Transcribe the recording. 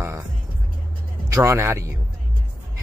drawn out of you.